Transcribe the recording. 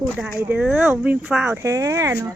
ผู้ใดเด้อ วิ่งฟ้าวแท้เนาะ